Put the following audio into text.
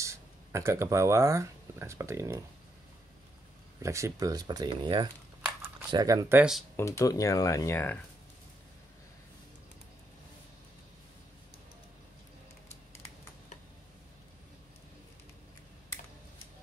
Agak ke bawah, nah seperti ini. Fleksibel seperti ini ya. Saya akan tes untuk nyalanya.